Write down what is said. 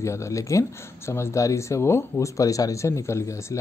गया था, लेकिन समझदारी से वो उस परेशानी से निकल गया। इसलिए।